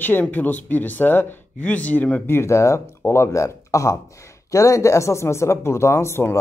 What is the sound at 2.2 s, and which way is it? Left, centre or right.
Speech, left.